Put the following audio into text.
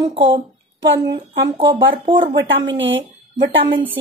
हमको भरपूर vitamin A, vitamin C.